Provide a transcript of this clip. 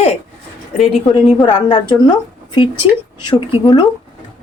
Ready করে নিব রান্নার জন্য। ফিরছি শুটকিগুলো।